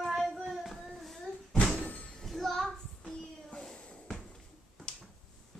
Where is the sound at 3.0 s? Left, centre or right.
Centre.